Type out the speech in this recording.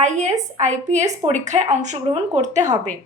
IS IPS পরীক্ষায় অংশগ্রহণ করতে হবে।